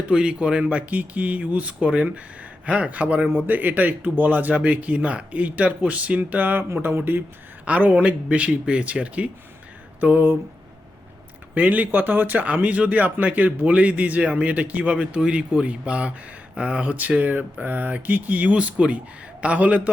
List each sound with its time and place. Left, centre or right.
0.1 s speech: centre; by 6.7 s right
7.6 s speech: right
10.0 s speech: right
11.5 s speech: right